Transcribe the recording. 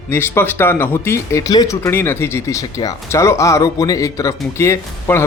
નિષ્પક્ષતા નહોતી એટલે ચૂંટણી નથી જીતી શક્યા. ચાલો, આ આરોપોને એક તરફ મૂકીએ, પણ.